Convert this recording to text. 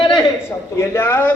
എല്ലാവരും.